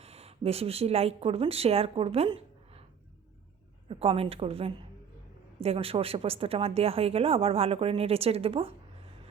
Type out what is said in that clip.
বেশি বেশি লাইক করবেন, শেয়ার করবেন, কমেন্ট করবেন। দেখুন সর্ষে পোস্তটা আমার দেওয়া হয়ে গেল। আবার ভালো করে নেড়ে চেড়ে দেবো।